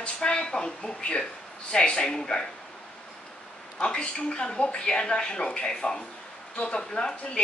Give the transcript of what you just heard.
Het spaarbankboekje, zei zijn moeder. Hank is toen gaan hockeyen en daar genoot hij van. Tot op late